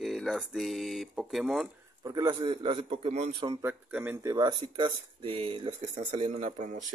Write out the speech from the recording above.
Las de Pokémon, porque las de Pokémon son prácticamente básicas de las que están saliendo en una promoción.